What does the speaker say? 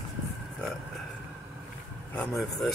But I move this.